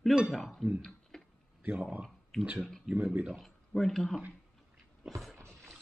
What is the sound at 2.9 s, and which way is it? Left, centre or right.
Speech, right.